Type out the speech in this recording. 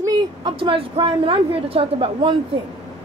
Me, Optimus Prime, and I'm here to talk about one thing.